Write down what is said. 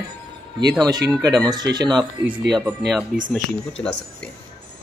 ये था मशीन का डेमोन्स्ट्रेशन। आप इजीली अपने आप भी इस मशीन को चला सकते हैं।